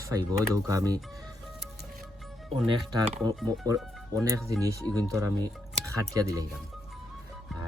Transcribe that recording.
পাইব। ওই দেখউক্কা, আমি অনেকটা, অনেক জিনিস ইগুইন্তর আমি কাটিয়া দিলাইলাম। আর